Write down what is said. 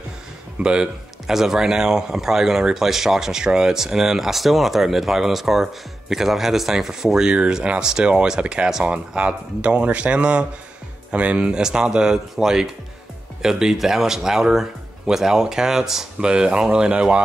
But as of right now, I'm probably going to replace shocks and struts. And then I still want to throw a midpipe on this car because I've had this thing for 4 years and I've still always had the cats on. I don't understand that. I mean, it's not that like it would be that much louder without cats, but I don't really know why.